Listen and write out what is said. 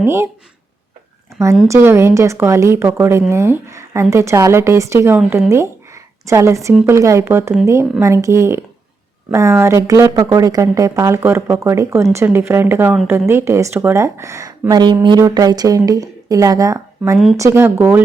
మంచిగా వేయించేసుకోవాలి ఈ పకోడీని. అంతే, చాలా టేస్టీగా ఉంటుంది, చాలా సింపుల్గా అయిపోతుంది. మనకి రెగ్యులర్ పకోడీ కంటే పాలకూర పకోడీ కొంచెం డిఫరెంట్గా ఉంటుంది టేస్ట్ కూడా. మరి మీరు ట్రై చేయండి. ఇలాగా మంచిగా గోల్డ్.